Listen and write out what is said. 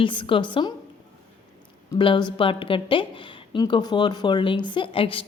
కోసం blouse part కట్టే ఇంకో 4 ఫోల్డింగ్స్.